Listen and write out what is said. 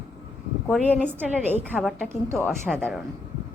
Korean স্টাইলের এই খাবারটা কিন্তু অসাধারণ।